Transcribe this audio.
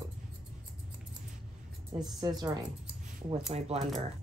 Is scissoring with my blender.